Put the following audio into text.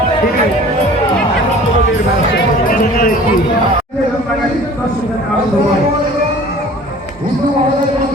তিনি আনন্দভোগের ব্যবস্থা করেন। একটি আনন্দ হয়।